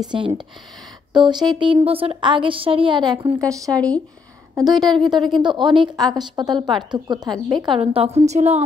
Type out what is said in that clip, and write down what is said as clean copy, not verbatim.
Recent. তো সেই 3 বছর আগের শাড়ি আর এখনকার শাড়ি দুইটার ভিতরে কিন্তু অনেক আকাশ পাতাল পার্থক্য থাকবে, কারণ তখন ছিল।